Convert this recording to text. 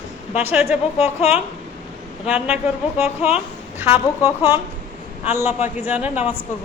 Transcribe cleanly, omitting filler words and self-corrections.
বাসায় যাব কখন, রান্না করব কখন, খাবো কখন, আল্লাহ পাকি জানে, নামাজ পড়বো।